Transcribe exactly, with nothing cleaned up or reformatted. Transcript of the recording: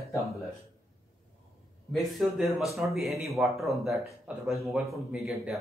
Tumbler. Make sure there must not be any water on that, otherwise mobile phone may get damaged.